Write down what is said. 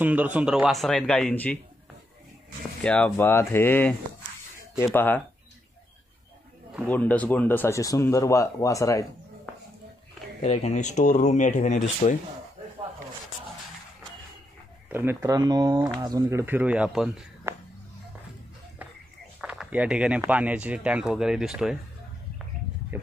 सुंदर सुंदर वासर आहेत गायींची. क्या बात हे. ते पहा, गोंडस गोंडस असे सुंदर वासर आहेत. त्या ठिकाणी स्टोर रूम या ठिकाणी दिसतोय. तर मित्रांनो, अजून इकडे फिरूया आपण. या ठिकाणी पाण्याचे टँक वगैरे दिसतोय.